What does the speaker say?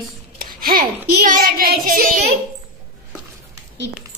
Hey, eat that red chili.